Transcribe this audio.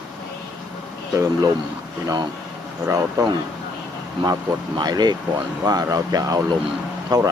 เติมลมพี่น้องเราต้อง มากดหมายเลขก่อนว่าเราจะเอาลมเท่าไหร่